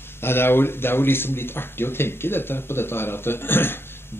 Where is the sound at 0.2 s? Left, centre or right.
Left.